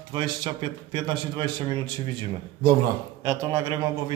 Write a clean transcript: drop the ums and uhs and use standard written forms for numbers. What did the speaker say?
20, 15-20 minut się widzimy. Dobra. Ja to nagrywam, bo